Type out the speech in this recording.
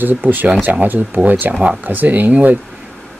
就是不喜欢讲话，就是不会讲话。可是你因为